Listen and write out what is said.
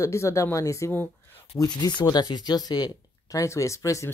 This other man is even with this one that is just trying to express himself.